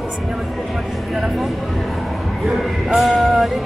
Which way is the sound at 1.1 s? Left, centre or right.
Centre.